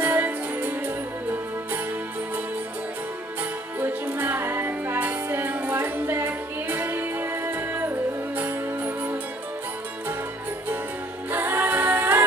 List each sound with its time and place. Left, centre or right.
0.0 s music: right
3.8 s music: right
11.3 s music: right